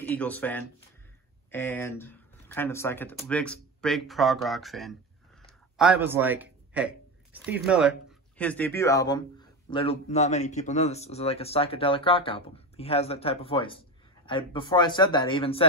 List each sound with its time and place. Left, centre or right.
0.0 s speech: centre